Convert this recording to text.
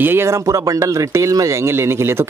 यही अगर हम पूरा बंडल रिटेल में जाएंगे लेने के लिए तो।